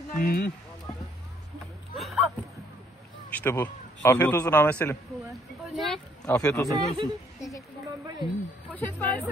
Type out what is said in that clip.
İşte bu. Afiyet olsun Ahmet Selim. Ne? Afiyet olsun. Poşet varsa.